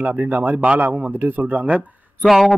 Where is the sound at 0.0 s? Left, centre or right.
Right.